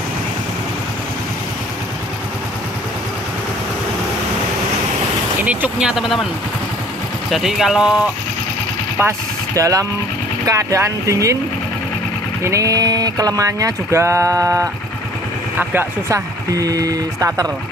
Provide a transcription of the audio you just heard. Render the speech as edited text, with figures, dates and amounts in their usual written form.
Ini cuknya teman-teman. Jadi kalau pas dalam keadaan dingin, ini kelemahannya juga agak susah di starter.